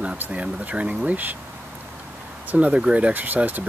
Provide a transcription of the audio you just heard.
Now to the end of the training leash. It's another great exercise to